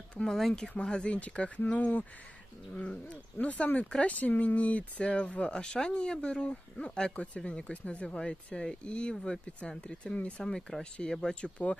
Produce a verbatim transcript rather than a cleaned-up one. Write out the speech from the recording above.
По маленьких магазинчиках. Ну, ну, саме краще мені це в Ашані я беру, ну, Еко це він якось називається, і в Епіцентрі. Це мені саме краще. Я бачу по